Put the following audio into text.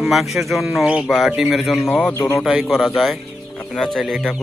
মাংসের জন্য বা ডিমের জন্য দোনোটাই করা যায়, আপনারা চাইলে এটা।